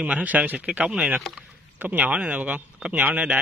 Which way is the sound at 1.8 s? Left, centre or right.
Right.